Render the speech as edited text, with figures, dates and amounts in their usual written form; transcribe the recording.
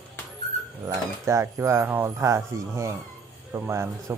ຫຼັງຈາກທີ່ວ່າເຮົາທາສີແຫ້ງປະມານຊົ່ວ